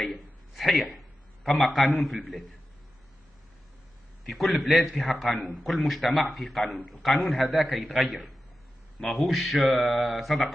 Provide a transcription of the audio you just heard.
صحيح فما قانون في البلاد، في كل بلاد فيها قانون، كل مجتمع فيه قانون، القانون هذاك يتغير، ماهوش صدق.